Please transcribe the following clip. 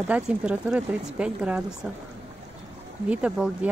Вода температура 35 градусов. Вид обалденный.